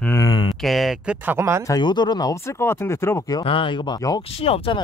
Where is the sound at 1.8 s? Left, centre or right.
Left.